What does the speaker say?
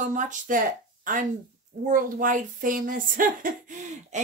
Much that I'm worldwide famous.